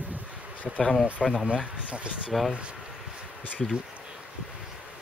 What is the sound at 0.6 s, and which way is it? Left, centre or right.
Speech, centre.